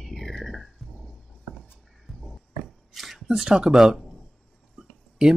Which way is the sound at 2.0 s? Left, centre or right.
Centre.